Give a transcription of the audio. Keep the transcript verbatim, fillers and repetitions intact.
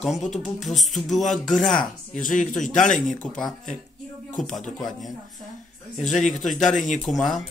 Bo to po prostu była gra. Jeżeli ktoś dalej nie kupa, e, kupa dokładnie. Jeżeli ktoś dalej nie kuma,